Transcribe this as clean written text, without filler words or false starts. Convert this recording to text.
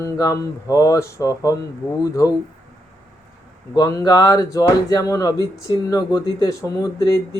গঙ্গাম্ভসহম্বুধৌ। গঙ্গার জল যেমন অবিচ্ছিন্ন গতিতে সমুদ্রের